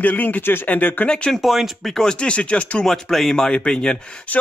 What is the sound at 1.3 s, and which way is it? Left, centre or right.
Speech, centre.